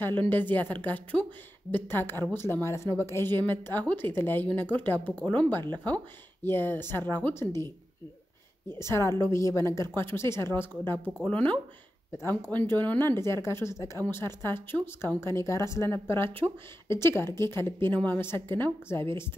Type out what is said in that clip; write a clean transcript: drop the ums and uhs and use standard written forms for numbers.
እንደዚህ ያተርጋችሁ ብታቀርቡት ለማለት ነው። በቃ ይዤ የመጣሁት የተለያዩ ነገሮች ዳቦ ቆሎም ባለፈው የሰራሁት እንዲህ ሰራለሁ ብዬ በነገርኳችሁ መሰለኝ የሰራሁት ዳቦ ቆሎ ነው። በጣም ቆንጆ ነውና እንደዚህ አድርጋችሁ ተጠቀሙ ሰርታችሁ። እስካሁን ከኔ ጋራ ስለነበራችሁ እጅግ አድርጌ ከልቤ ነው ማመሰግነው። እግዚአብሔር ይስጥ።